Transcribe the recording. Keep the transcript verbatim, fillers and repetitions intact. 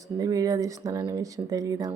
Video తీస్తున్నాననే విషయం తెలియదు.